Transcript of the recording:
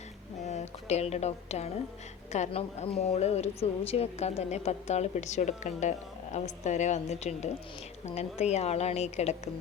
കുട്ടികളുടെ ഡോക്ടറാണ്. കാരണം മോള് ഒരു സൂചി വെക്കാൻ തന്നെ 10 ആൾ പിടിച്ചു കൊടുക്കേണ്ട അവസ്ഥ വരെ വന്നിട്ടുണ്ട്. അങ്ങനത്തെ ഈ ആളാണ് ഈ കിടക്കുന്നത്.